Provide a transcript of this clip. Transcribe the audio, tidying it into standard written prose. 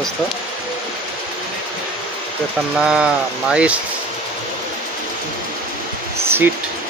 दोस्तों, कितना nice seat.